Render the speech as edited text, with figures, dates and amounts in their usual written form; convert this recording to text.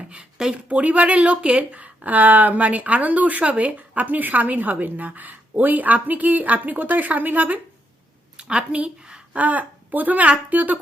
তাই পরিবারের লোকের মানে আনন্দ উৎসবে আপনি সামিল হবেন না। ওই আপনি কোথায় সামিল হবেন? আপনি প্রথমে আত্মীয় তো।